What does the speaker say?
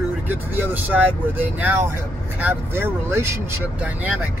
To get to the other side where they now have their relationship dynamic.